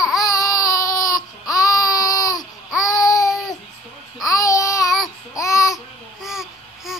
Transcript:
He starts to scramble around.